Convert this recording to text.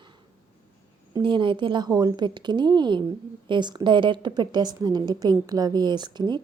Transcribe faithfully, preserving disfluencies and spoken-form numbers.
నేనైతే ఇలా హోల్ పెట్టుకుని వేసు డైరెక్ట్ పెట్టేస్తున్నానండి పెంకులు అవి వేసుకుని.